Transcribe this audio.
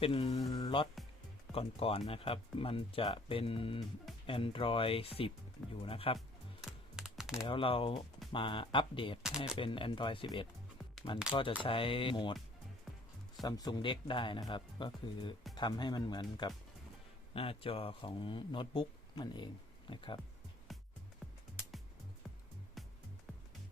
เป็นล็อต ก่อนๆนะครับ มันจะเป็น Android 10 อยู่นะครับ เดี๋ยวเรามาอัปเดตให้เป็น Android 11 มันก็จะใช้โหมด Samsung DeX ได้นะครับ ก็คือทำให้มันเหมือนกับ หน้าจอของโน้ตบุ๊กมันเองนะครับ